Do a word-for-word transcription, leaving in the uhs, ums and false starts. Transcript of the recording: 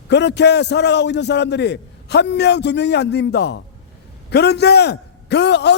그렇게 살아가고 있는 사람들이 한 명, 두 명이 아닙니다. 그런데 그